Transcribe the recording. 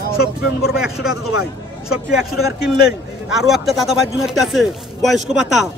সবজি পড়বে 100 টাকা দাদা ভাই, সবজি 100 টাকার কিনলেই। আরো একটা দাদা ভাইয়ের জন্য একটা আছে বয়স্ক ভাতা।